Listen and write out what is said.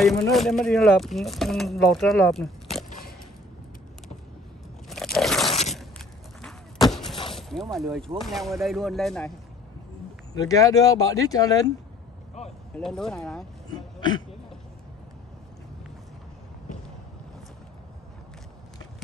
Mà nó đem nó đi lợp, lột ra lợp này. Nếu mà lười xuống leo ở đây luôn lên này. Rồi kia đưa bỏ đít cho lên. Lên đối này này.